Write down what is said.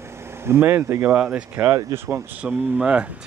The main thing about this car, it just wants some